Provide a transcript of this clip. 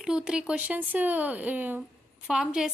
2-3 questions form చేసి.